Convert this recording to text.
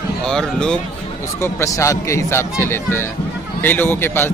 और लोग उसको प्रसाद के हिसाब से लेते हैं। कई लोगों के पास।